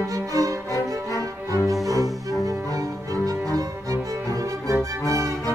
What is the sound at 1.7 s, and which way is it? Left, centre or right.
Music, right.